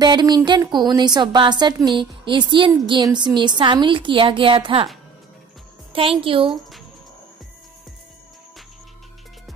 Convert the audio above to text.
Badminton को 1962 में Asian games में शामिल किया गया था। Thank you.